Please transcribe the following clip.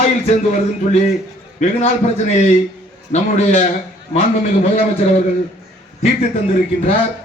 Oil சேர்ந்து வருதுன்னு சொல்லி வெகுநாள் பிரச்சனையை நம்முடைய மாண்புமிகு முதலமைச்சர் அவர்கள் தீர்த்து தந்திருக்கின்றார்.